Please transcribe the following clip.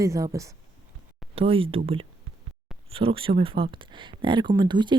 Запис. То есть дубль. 47 факт. Не рекомендуйте.